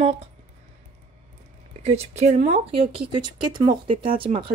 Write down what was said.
Ko'chib kelmoq yoki ko'chib ketmoq deb tarjima.